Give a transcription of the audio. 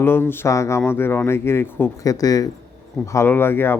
পালং শাক আমাদের অনেকেরই খুব খেতে ভালো লাগে।